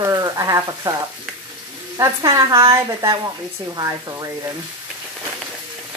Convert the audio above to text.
For a half a cup. That's kind of high, but that won't be too high for Raiden.